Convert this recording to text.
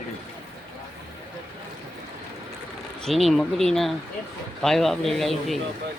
ઝીણી મગરીના ભાવ આપણે લઈ જોઈએ.